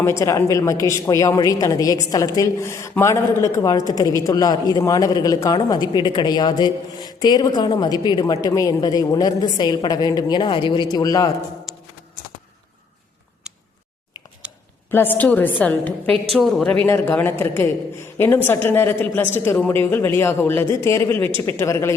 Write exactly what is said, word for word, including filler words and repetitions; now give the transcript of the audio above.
அமைச்சர் அன்பில் மகேஷ் பொய்யாமொழி தனது எக்ஸ் தளத்தில் மாணவர்களுக்கு வாழ்த்து தெரிவித்துள்ளார். இது மாணவர்களுக்கான மதிப்பீடு கிடையாது, தேர்வுக்கான மதிப்பீடு மட்டுமே என்பதை உணர்ந்து செயல்பட வேண்டும் என அறிவுறுத்தியுள்ளார். Plus two result பெற்றோர் உறவினர் கவனத்திற்கு. இன்னும் சற்று நேரத்தில் பிளஸ் டூ தேர்வு முடிவுகள் வெளியாக உள்ளது. தேர்வில் வெற்றி பெற்றவர்களை.